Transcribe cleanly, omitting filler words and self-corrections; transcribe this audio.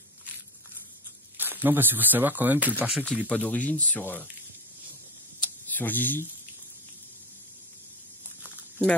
Non, parce qu'il faut savoir quand même que le pare-choc, il n'est pas d'origine sur Gigi. Bah.